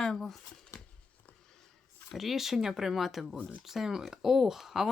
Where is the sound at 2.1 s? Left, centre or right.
Centre.